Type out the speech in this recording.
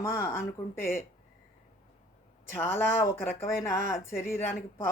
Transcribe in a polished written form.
అనుకుంటే చాలా ఒక రకమైన శరీరానికి.